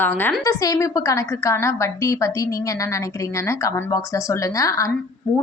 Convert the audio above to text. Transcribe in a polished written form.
இந்த சேமிப்பு கணக்குக்கான வட்டியை பற்றி நீங்கள் என்ன நினைக்கிறீங்கன்னு கமெண்ட் பாக்ஸில் சொல்லுங்கள். அண்ட்